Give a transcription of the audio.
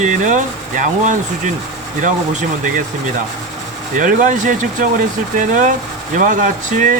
양호한 수준이라고 보시면 되겠습니다. 열간시에 측정을 했을 때는 이와 같이